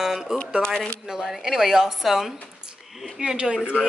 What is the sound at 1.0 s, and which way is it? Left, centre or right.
Speech, centre.